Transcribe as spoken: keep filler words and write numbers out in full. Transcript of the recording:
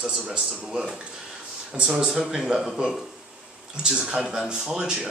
Does the rest of the work. And so I was hoping that the book, which is a kind of anthology,